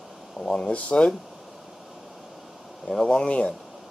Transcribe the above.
Along this side and along the end.